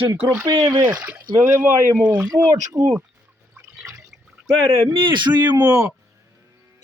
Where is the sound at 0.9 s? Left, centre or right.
Right.